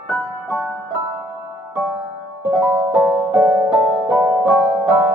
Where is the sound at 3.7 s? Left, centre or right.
Centre.